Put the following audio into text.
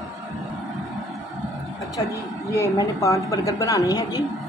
अच्छा जी, ये मैंने 5 बर्गर बनाने हैं जी।